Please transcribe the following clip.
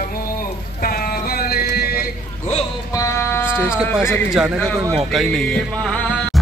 Stage के पास अभी जाने का कोई मौका ही नहीं है।